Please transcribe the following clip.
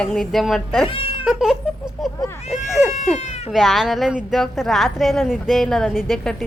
ನಿದ್ದೆ ಮಾಡ್ತಾರೆ. ವ್ಯಾನಲ್ಲೇ ನಿದ್ದೆ ಹೋಗ್ತಾರೆ. ರಾತ್ರಿ ಎಲ್ಲ ನಿದ್ದೆ ಇಲ್ಲಲ್ಲ, ನಿದ್ದೆ ಕಟ್ಟಿ.